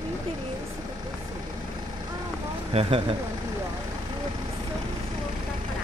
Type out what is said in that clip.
O interesse da pessoa. Ah, moro na rua ali, ó, na rua de São João da Praça.